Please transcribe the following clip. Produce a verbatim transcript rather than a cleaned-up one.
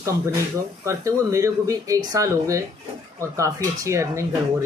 Company को करते हुए मेरे को भी एक साल हो गए और काफ़ी अच्छी अर्निंग कर हो रही।